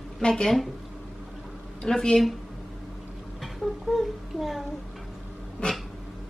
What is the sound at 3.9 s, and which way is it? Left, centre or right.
Speech, centre.